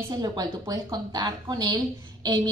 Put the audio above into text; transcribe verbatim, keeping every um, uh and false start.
Lo cual tú puedes contar con él. En mi